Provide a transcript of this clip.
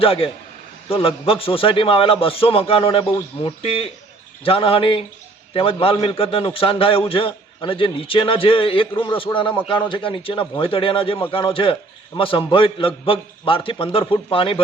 જાગે તો લગભગ સોસાયટીમાં આવેલા 200 મકાનોને બહુ મોટી જાનહાનિ તેમજ માલ મિલકતને નુકસાન થાય એવું છે. અને જે નીચેના જે એક રૂમ રસોડાના મકાનો છે કે નીચેના ભોંયતળિયાના જે મકાનો છે, એમાં સંભવિત લગભગ 12થી 15 ફૂટ પાણી.